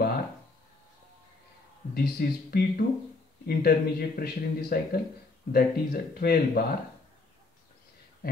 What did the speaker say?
Bar. This is P2, intermediate pressure in the cycle, that is 12 bar.